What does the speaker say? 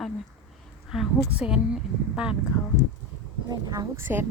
อัน 5-6 แสน อันบ้านเขา แม่น 5-6 แสน